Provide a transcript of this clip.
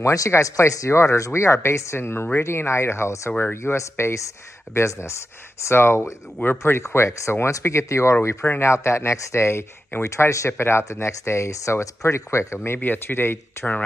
Once you guys place the orders, we are based in Meridian, Idaho, so we're a U.S.-based business. So we're pretty quick. So once we get the order, we print it out that next day, and we try to ship it out the next day. So it's pretty quick. Maybe a 2-day turnaround.